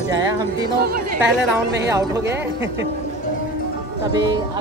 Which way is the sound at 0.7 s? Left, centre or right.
Right.